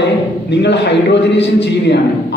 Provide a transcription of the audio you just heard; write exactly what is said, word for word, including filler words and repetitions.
നിങ്ങൾ ഹൈഡ്രോജനേഷൻ ചെയ്യുകയാണ്.